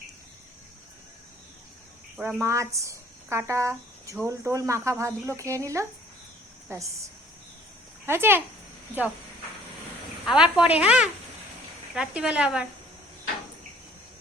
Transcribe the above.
ওরা মাছ কাটা ঝোল টোল মাখা ভাতগুলো খেয়ে নিল, ব্যাস হয়েছে। যাও আবার পরে, হ্যাঁ রাত্রিবেলা আবার।